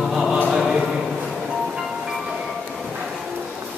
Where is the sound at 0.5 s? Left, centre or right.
Centre.